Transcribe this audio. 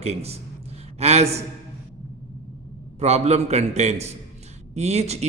As problem contains each.